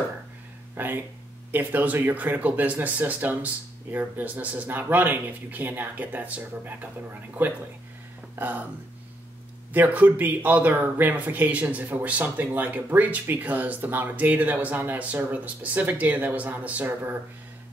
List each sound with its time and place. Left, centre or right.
0.7 s speech: right
9.7 s speech: centre